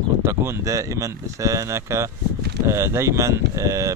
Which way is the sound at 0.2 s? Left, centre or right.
Right.